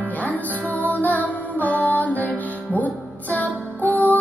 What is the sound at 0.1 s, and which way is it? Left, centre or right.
Music, left.